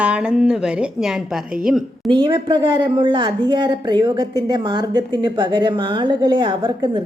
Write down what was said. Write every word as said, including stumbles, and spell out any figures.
ആണെന്നുവരെ ഞാൻ പറയും. നിയമപ്രകാരമുള്ള അധികാരപ്രയോഗത്തിന്റെ മാർഗത്തിനു പകരം ആളുകളെ അവർക്ക്.